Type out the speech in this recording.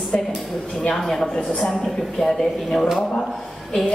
Che negli ultimi anni hanno preso sempre più piede in Europa e